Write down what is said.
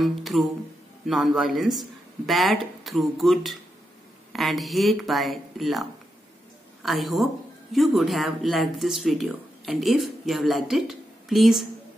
Through non-violence, bad through good, and hate by love. I hope you would have liked this video, and if you have liked it, please